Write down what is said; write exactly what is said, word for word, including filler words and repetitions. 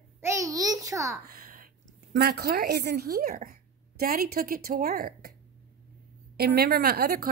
Where you car? My car isn't here. Daddy took it to work. And remember, my other car.